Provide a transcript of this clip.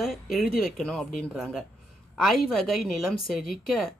எழுதி வைக்கணும் அப்படின்றாங்க. ஐவகை நிலம் செழிக்க.